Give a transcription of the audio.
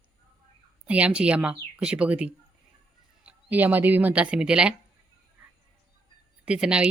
ही आमची यमा कशी बघती, यमा देवी म्हणत असे मी तिला, तिचं नाव.